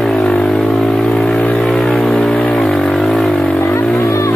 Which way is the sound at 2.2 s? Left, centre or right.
Centre.